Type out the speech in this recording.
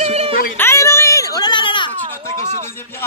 Allez Maureen. Oh là là là là. Une attaque dans ce deuxième virage.